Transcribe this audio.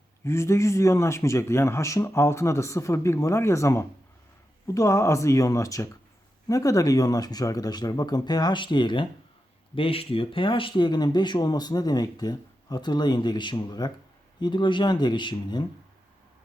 %100 iyonlaşmayacaktı. Yani H'ın altına da 0,1 molar yazamam. Bu daha az iyonlaşacak. Ne kadar iyonlaşmış arkadaşlar? Bakın pH değeri 5 diyor. pH değerinin 5 olması ne demekti? Hatırlayın derişim olarak. Hidrojen derişiminin